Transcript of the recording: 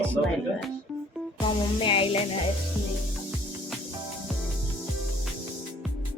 మా mummy eyeliner వేస్తుంది.